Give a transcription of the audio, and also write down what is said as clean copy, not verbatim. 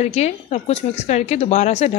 करके सब कुछ मिक्स करके दोबारा से।